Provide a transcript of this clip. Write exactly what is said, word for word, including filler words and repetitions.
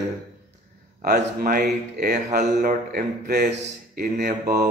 As might a harlot empress in a bower.